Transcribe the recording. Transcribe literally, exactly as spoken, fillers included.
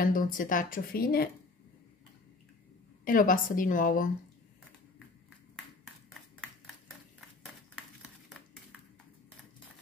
Prendo un setaccio fine e lo passo di nuovo.